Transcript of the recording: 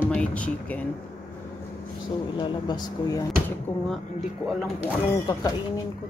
May chicken. So, ilalabas ko yan. Check ko nga. Hindi ko alam kung anong kakainin ko.